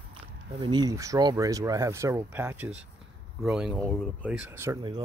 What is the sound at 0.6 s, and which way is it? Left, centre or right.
Speech, centre.